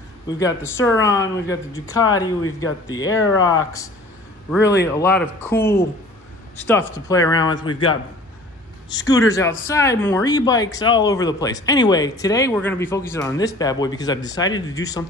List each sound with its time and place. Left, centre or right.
0.3 s speech: centre
3.1 s speech: left
4.9 s speech: centre
8.9 s speech: centre